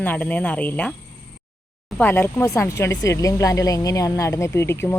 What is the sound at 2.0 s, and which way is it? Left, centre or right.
Speech, left.